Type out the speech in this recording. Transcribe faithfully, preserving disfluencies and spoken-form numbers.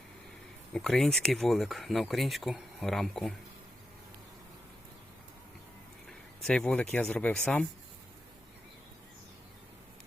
Український вулик на українську рамку. Цей вулик я зробив сам.